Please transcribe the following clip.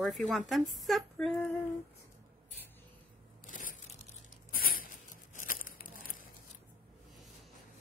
Or if you want them separate.